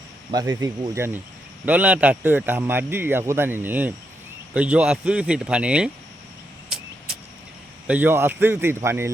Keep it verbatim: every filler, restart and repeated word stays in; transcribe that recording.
ဘာစီစီကိုကြနေဒေါ်လာတာတေတာမာဒီယကိုတနေနေပယောအစုစီတဖာနေပယောအစုစီတဖာနေ။